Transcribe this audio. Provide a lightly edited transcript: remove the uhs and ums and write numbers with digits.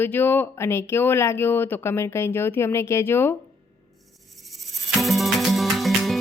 જોજો અને કેવો લાગ્યો તો કમેન્ટ કરીને જરૂરથી અમને કહેજો.